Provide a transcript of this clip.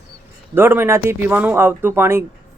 દોઢ મહિનાથી પીવાનું આવતું પાણી.